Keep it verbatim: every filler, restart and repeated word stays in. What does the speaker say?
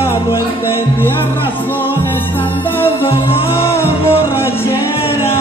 No entendía razones andando en la borrachera.